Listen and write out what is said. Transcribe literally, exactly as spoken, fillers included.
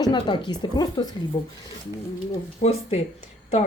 Можна так їсти, просто з хлібом м, в пости. Так.